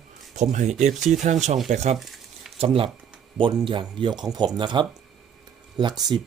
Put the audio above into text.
ผมให้ FC ทางช่องไปครับ สำหรับบนอย่างเดียวของผมนะครับ หลัก10